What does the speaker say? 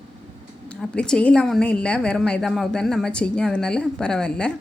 அப்படி செய்யலாம், ஒன்றும் இல்லை, வெறும் மைதா மாவு தானே நம்ம செய்யும், அதனால் பரவாயில்ல.